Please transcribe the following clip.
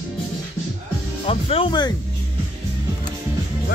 I'm filming.